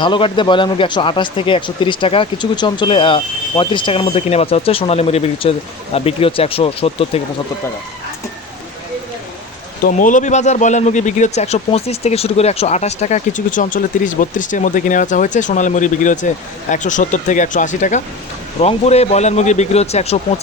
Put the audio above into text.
ঝালকাঠিতে broiler মুরগি 128 থেকে 130 টাকা, কিছু কিছু অঞ্চলে 35 টাকার মধ্যে কিনে বেচা হচ্ছে। সোনালী মুরগি বিক্রি হচ্ছে 170 থেকে 75 টাকা। তো মৌলভীবাজার ব্রয়লার মুরগি বিক্রি হচ্ছে 125 থেকে শুরু করে 128 টাকা, কিছু কিছু অঞ্চলে 30-32 টাকার মধ্যে কিনে বেচা হয়েছে। সোনালী মুরগি বিক্রি হচ্ছে 170 থেকে 180 টাকা। রংপুরে ব্রয়লার মুরগি বিক্রি হচ্ছে 125।